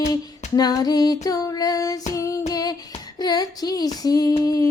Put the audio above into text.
ನಾರಿ ತುಳಸಿಗೆ ರಚಿಸಿ.